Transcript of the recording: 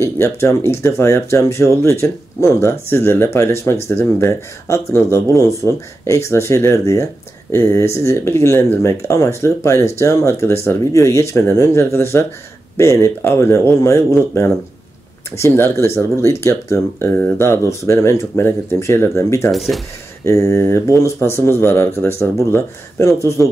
Yapacağım, ilk defa yapacağım bir şey olduğu için bunu da sizlerle paylaşmak istedim ve aklınızda bulunsun ekstra şeyler diye sizi bilgilendirmek amaçlı paylaşacağım arkadaşlar. Videoya geçmeden önce arkadaşlar beğenip abone olmayı unutmayalım. Şimdi arkadaşlar burada ilk yaptığım, daha doğrusu benim en çok merak ettiğim şeylerden bir tanesi bonus pasımız var arkadaşlar burada. Ben 39